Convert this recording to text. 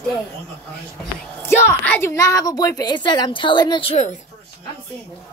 Y'all, I do not have a boyfriend. It said I'm telling the truth. I'm single.